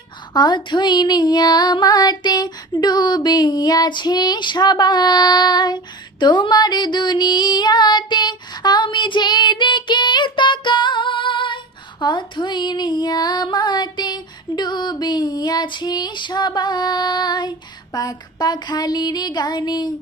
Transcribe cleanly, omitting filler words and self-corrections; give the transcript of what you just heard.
অথই নিয়ামাতে ডুবে আছে সবাই। তোমার দুনিয়াতে আমি যেদিকে তাকাই, অথই নিয়ামাতে ডুবে আছে সবাই। পাখ পাখালির গানে।